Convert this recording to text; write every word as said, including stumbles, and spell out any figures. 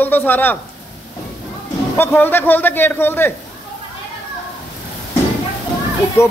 खोल दो सारा। ओ खोल दे, खोल दे, गेट खोल दे। उत्तों।